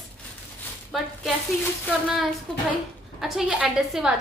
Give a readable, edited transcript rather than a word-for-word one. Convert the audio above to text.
But कैसे use करना है इसको भाई? अच्छा, ये एडेसिव आ